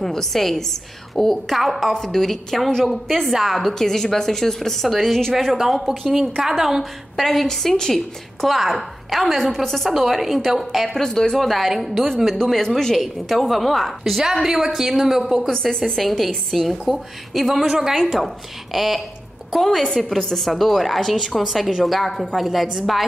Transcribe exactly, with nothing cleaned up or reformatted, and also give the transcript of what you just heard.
Com vocês o Call of Duty, que é um jogo pesado, que exige bastante dos processadores. A gente vai jogar um pouquinho em cada um pra gente sentir. Claro, é o mesmo processador, então é para os dois rodarem do, do mesmo jeito. Então vamos lá. Já abriu aqui no meu Poco C sessenta e cinco e vamos jogar então. É, com esse processador, a gente consegue jogar com qualidades baixas.